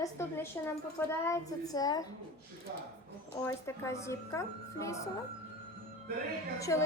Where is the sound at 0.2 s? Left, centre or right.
Centre.